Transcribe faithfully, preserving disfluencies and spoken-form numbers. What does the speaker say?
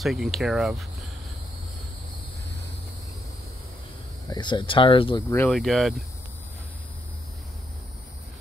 Taken care of. Like I said, tires look really good.